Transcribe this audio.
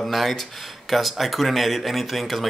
Night because I couldn't edit anything because my